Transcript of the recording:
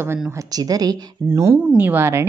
ಹಚ್ಚಿದರೆ ನೋವು ನಿವಾರಣೆ.